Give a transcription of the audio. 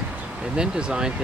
And then design